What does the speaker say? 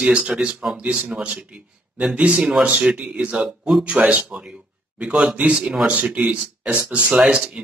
Studies from this university, then this university is a good choice for you, because this university is specialized in